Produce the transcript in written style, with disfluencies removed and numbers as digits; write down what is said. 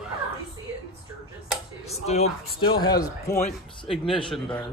Still has point ignition though.